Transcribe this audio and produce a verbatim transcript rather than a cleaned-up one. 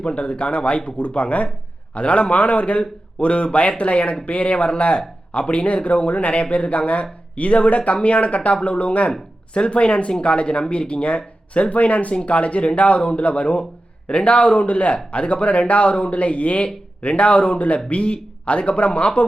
பண்ணுறதுக்கான வாய்ப்பு கொடுப்பாங்க. அதனால் மாணவர்கள் ஒரு பயத்தில் எனக்கு பேரே வரல அப்படின்னு இருக்கிறவங்களும் நிறைய பேர் இருக்காங்க. இதை விட கம்மியான கட் ஆஃபில் உள்ளவங்க செல்ஃப் ஃபைனான்சிங் காலேஜை நம்பி இருக்கீங்க. Self financing college ரெண்டாவது ரவுண்டில் வரும். ரெண்டாவது ரவுண்டில், அதுக்கப்புறம் ரெண்டாவது ரவுண்டில் ஏ, ரெண்டாவது ரவுண்டில் பி, அதுக்கப்புறம் மாப்ப.